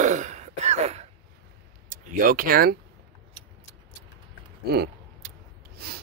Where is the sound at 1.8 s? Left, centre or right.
Right.